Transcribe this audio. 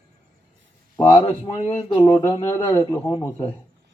પારસમણી હોય ને તો લોઢાને અડાડે એટલે હોનું થાય.